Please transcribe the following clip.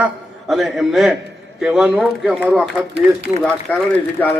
અને એમને કહેવાનું કે અમારું આખા દેશનું રાજકારણ એ ચાલે.